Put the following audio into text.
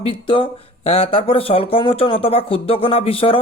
বৃত্ত, তারপরে শল্কমোচন অথবা ক্ষুদ্রকণা বিসরণ।